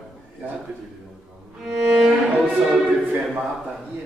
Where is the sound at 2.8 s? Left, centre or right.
Right.